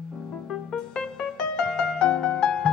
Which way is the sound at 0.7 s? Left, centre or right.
Centre.